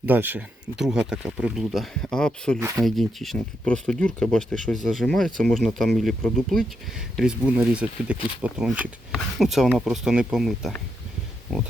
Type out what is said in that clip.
Дальше, друга така приблуда, абсолютно ідентична. Тут просто дюрка, бачите, щось зажимається, можна там или продуплить, різьбу нарізати під якийсь патрончик. Ну, це вона просто не помита. От.